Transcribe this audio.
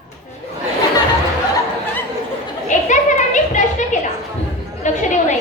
एकदा सरांनी प्रश्न केला, लक्ष देऊ नये.